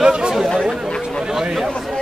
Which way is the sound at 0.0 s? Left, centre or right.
Right.